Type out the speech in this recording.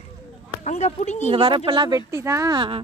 அங்க புடுங்கி இந்த வரப்பெல்லாம் வெட்டி தான்.